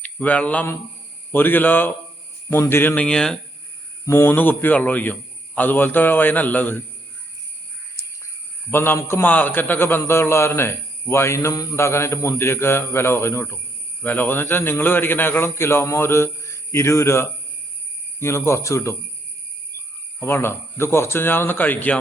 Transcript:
വെള്ളം 1 കിലോ മുന്തിരി ഉണ്ടെങ്കിൽ 3 കുപ്പി വെള്ളം ഒഴിക്കും. അതുപോലത്തെ വൈനല്ലത്. അപ്പം നമുക്ക് മാർക്കറ്റൊക്കെ ബന്ധമുള്ള കാരണേ വൈനും ഉണ്ടാക്കാനായിട്ട് മുന്തിരിയൊക്കെ വില കുറഞ്ഞു കിട്ടും. വില കുറഞ്ഞു വെച്ചാൽ നിങ്ങൾ മേടിക്കണേക്കാളും കിലോമോ ഒരു 20 രൂപ എങ്കിലും കുറച്ച് കിട്ടും. അപ്പോൾ ഉണ്ടോ, ഇത് കുറച്ച് ഞാനൊന്ന് കഴിക്കാം.